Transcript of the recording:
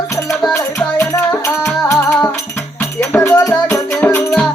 చల్లబాలైపాయనా. ఎంతడోళ్ళ గతేనవ్వా.